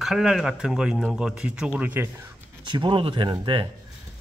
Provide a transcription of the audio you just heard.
칼날 같은 거 있는 거 뒤쪽으로 이렇게 집어넣어도 되는데.